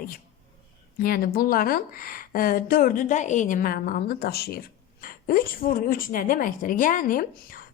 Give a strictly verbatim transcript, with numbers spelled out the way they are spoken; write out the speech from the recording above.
Yəni bunların e, dördü də eyni mənanı daşıyır. üç vur üç nə deməkdir? Yəni.